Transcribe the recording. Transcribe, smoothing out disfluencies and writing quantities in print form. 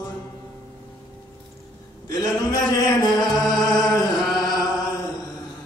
De la luna llena.